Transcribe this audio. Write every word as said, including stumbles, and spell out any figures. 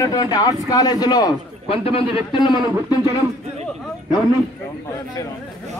Arts కాలేజీలో కొంతమంది వ్యక్తులను మనం గుర్తించడం, ఎవరిని?